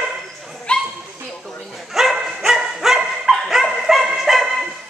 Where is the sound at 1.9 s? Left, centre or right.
Centre.